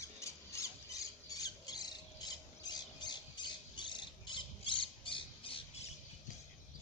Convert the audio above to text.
(no speech)